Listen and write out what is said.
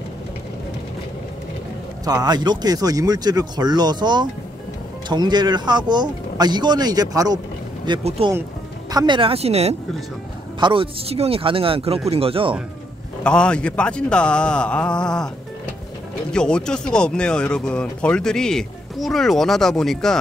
자, 이렇게 해서 이물질을 걸러서 정제를 하고, 아, 이거는 이제 바로 이제 보통 판매를 하시는, 그렇죠. 바로 식용이 가능한 그런 꿀인 거죠? 네. 아, 이게 빠진다. 아, 이게 어쩔 수가 없네요, 여러분. 벌들이 꿀을 원하다 보니까.